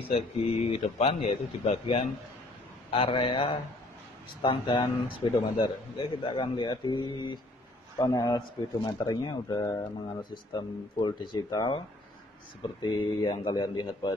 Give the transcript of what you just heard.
Segi depan, yaitu di bagian area stang dan speedometer. Oke, kita akan lihat di panel speedometernya udah menganut sistem full digital seperti yang kalian lihat.